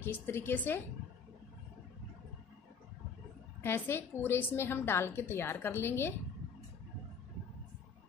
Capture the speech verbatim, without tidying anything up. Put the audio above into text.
इस तरीके से ऐसे पूरे इसमें हम डाल के तैयार कर लेंगे।